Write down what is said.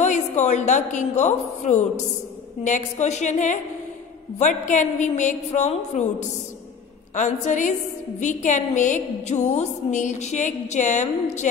Is called the king of fruits. Next question है, what can we make from fruits? Answer is we can make juice, milkshake, jam,